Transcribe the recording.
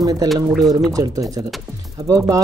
സമയത്തെല്ലാം കൂടി ഒരുമിച്ചെടുത്ത് വെച്ചത്. അപ്പോൾ.